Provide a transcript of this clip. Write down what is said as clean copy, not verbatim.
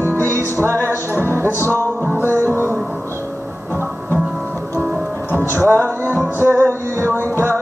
TV's flashing, it's all bad news. I'm trying to tell you you ain't got.